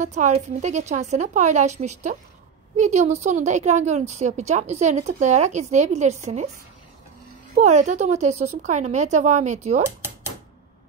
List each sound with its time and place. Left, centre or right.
0.0 s speech: right
7.5 s speech: right
9.8 s typewriter: centre